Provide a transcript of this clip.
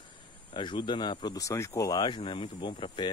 Ajuda na produção de colágeno, é muito bom para a pele.